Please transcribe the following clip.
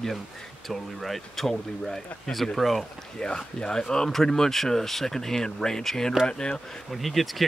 Yeah, totally right. Totally right. He's a pro. Yeah. I'm pretty much a second-hand ranch hand right now. When he gets kicked